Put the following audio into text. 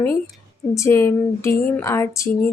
আমি যে ডিম আর চিনি।